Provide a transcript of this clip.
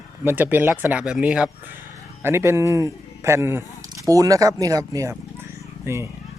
มันจะเป็นลักษณะแบบนี้ครับ อันนี้เป็นแผ่นปูนนะครับนี่ครับนี่ครับ นี่